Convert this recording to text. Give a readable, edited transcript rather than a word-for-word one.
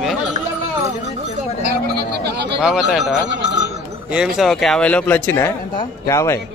బాగుతాయంట. ఏమి సార్, ఒక 50 లోపల వచ్చిందా? 50.